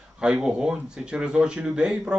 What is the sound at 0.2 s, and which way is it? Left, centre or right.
Speech, centre.